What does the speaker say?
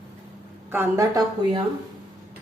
कांदा टाकूया.